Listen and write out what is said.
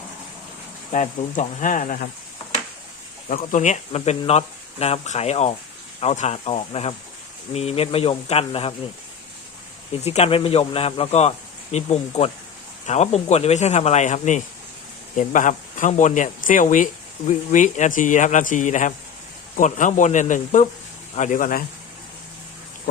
8025นะครับ แล้วก็ตรงเนี้ยมันเป็นน็อตนะครับ ไขออกเอาถาดออกนะครับ มีเม็ดมะยมกั้นนะครับ นี่ มีที่กั้นเม็ดมะยมนะครับ แล้วก็มีปุ่มกด ถามว่าปุ่มกดนี่ไม่ใช่ทำอะไรครับ นี่ เห็นป่ะครับ ข้างบนเนี่ยเสี้ยววินาทีนะครับ นาทีนะครับ กดข้างบนเนี่ยหนึ่งปุ๊บเอาเดี๋ยวก่อนนะ